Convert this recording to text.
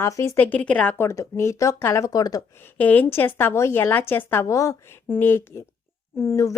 Office దగ్గరికి రాకూడదు, నీతో కలవకూడదు. ఏం చేస్తావో ఎలా చేస్తావో నువ్వే.